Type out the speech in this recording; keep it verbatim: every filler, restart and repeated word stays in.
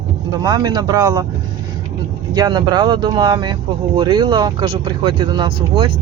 До мами набрала. Я набрала до мами, поговорила, кажу, приходьте до нас у гості.